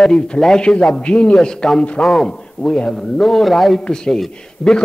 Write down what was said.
The flashes of genius come from, we have no right to say. Because